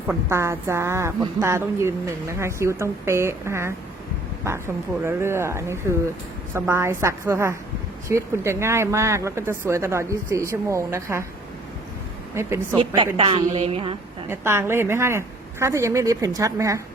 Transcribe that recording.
ขนตาจ้า ขนตาต้องยืนหนึ่งนะคะ คิ้วต้องเป๊ะนะคะ ปากชมพูละเรื่อ อันนี้คือสบายสักเถอะค่ะ ชีวิตคุณจะง่ายมาก แล้วก็จะสวยตลอด 24 ชั่วโมงนะคะ ไม่เป็นศพ ลิปแตกต่างเลยไหมคะ เนี่ยต่างเลยเห็นไหมคะเนี่ยข้างที่ยังไม่ลิปเห็นชัดไหมคะ